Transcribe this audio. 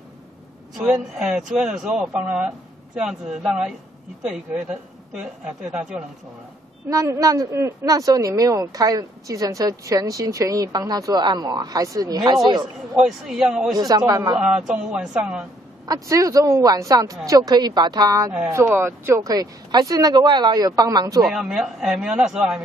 出院的时候，我帮他这样子，让他一对一个月，他就能走了。那时候你没有开计程车，全心全意帮他做按摩啊，还是你还是有？我也是一样，我也是上班吗？啊，中午晚上啊。啊，只有中午晚上就可以把他做，就可以，还是那个外劳有帮忙做？没有没有，哎，没有，那时候还没。